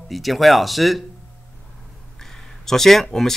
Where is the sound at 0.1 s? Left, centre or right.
Centre.